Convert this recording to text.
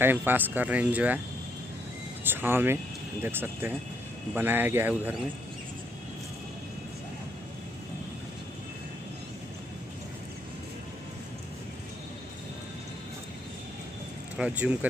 Time pass कर रहे हैं, एंजॉय छाँव में देख सकते हैं बनाया गया है उधर में। थोड़ा जूम कर।